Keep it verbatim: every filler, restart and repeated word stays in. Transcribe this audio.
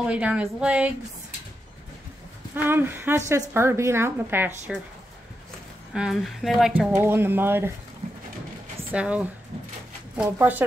The way down his legs. Um, that's just part of being out in the pasture. Um, they like to roll in the mud. So we'll brush it.